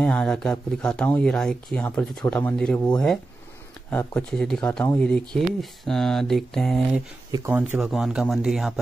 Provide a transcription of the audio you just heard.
यहाँ जाकर आपको दिखाता हूँ। ये रहा एक यहाँ पर जो छोटा मंदिर है वो है, आपको अच्छे से दिखाता हूँ। ये देखिए, देखते हैं ये कौन से भगवान का मंदिर यहाँ पर।